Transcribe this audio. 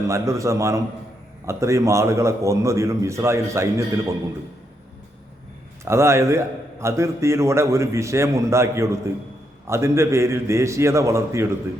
നല്ലൊരു ശതമാനം അത്രയും ആളുകളെ കൊന്നതിലും ഇസ്രായേൽ സൈന്യത്തിന് പങ്കുണ്ട്. അതായത് അതിർത്തിയിലൂടെ ഒരു വിഷയമുണ്ടാക്കിയെടുത്ത് അതിന്റെ പേരിൽ ദേശീയത വളർത്തിയെടുത്ത്.